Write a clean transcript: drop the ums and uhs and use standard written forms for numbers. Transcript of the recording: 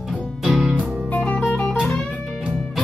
(no speech)